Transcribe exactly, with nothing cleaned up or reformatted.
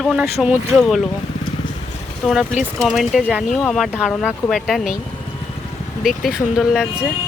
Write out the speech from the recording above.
না সমুদ্র বলবো, তোমরা প্লিজ কমেন্টে জানিও, আমার ধারণা খুব একটা নেই। দেখতে সুন্দর লাগছে।